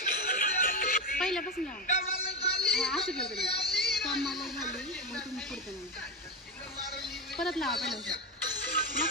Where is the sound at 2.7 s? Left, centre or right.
Centre.